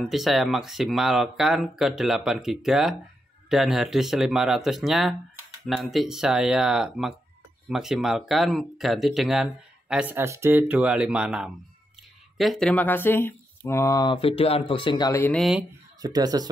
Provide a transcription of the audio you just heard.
Nanti saya maksimalkan ke 8 GB dan harddisk 500 nya nanti saya maksimalkan ganti dengan SSD 256. Oke, terima kasih. Video unboxing kali ini sudah sesuai.